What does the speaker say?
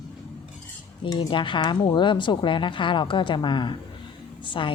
นี่นะคะ หมูเริ่มสุกแล้วนะคะ เราก็จะมา ใส่